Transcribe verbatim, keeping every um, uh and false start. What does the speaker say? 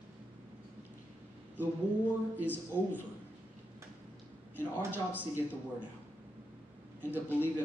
The war is over. And our job is to get the word out and to believe it.